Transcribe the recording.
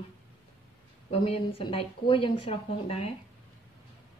បើមានសណ្តែកគួរយើងស្រុះផងដែរ។